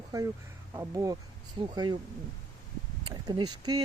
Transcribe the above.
Або слухаю книжки.